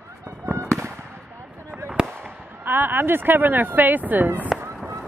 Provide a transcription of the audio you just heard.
I'm just covering their faces.